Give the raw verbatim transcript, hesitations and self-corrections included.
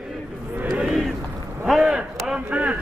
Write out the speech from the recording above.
Ми бандити!